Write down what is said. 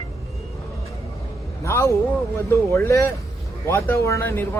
ನಾವು ಒಂದು ಒಳ್ಳೆ ವಾತಾವರಣ ನಿರ್ಮಾಣ.